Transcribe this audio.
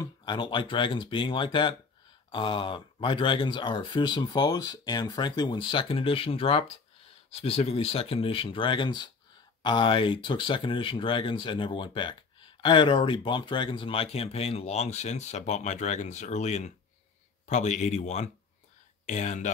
I don't like dragons being like that. My dragons are fearsome foes, and frankly, when second edition dropped, specifically second edition dragons, I took second edition dragons and never went back. I had already bumped dragons in my campaign long since. I bumped my dragons early in probably 81. And